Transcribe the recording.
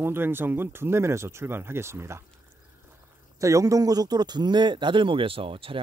강원도 횡성군 둔내면에서 출발하겠습니다. 자, 영동고속도로 둔내 나들목에서 차량